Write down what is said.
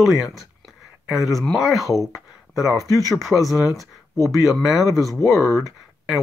And it is my hope that our future president will be a man of his word and